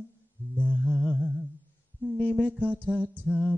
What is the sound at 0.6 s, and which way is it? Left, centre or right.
Humming, centre.